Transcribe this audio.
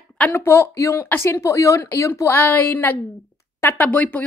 Ano po, yung asin po yun po ay nagtataboy po.